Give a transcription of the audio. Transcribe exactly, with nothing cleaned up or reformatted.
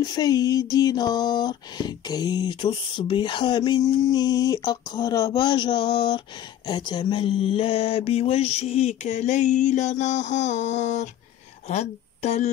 ألفي دينار كي تصبح مني أقرب جار، أتملى بوجهك ليل نهار. رد.